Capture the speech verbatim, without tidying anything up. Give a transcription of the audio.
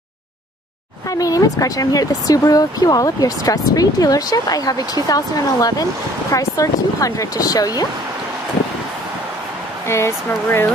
Hi, my name is Gretchen. I'm here at the Subaru of Puyallup, your stress-free dealership. I have a two thousand eleven Chrysler two hundred to show you. It is maroon.